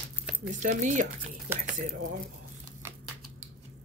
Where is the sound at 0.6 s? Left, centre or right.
Right.